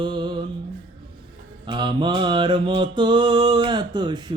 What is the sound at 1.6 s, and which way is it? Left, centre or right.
Music, centre.